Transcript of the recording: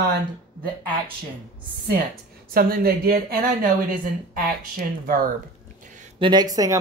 The action, sent. Something they did, and I know it is an action verb. The next thing I'm